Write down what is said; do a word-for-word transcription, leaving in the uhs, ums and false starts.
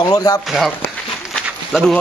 ของรถครับ ครับ แล้วดู